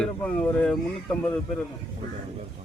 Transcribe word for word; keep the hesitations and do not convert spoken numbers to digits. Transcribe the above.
இருப்பாங்க, ஒரு முந்நூற்றம்பது பேர் இருக்கும்.